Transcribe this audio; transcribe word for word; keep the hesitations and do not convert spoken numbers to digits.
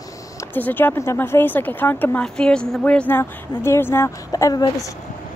There's a dropping down my face like I conquer my fears and the weirds now and the deers now, but everybody's.